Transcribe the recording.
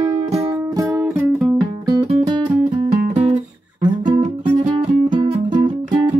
(no speech)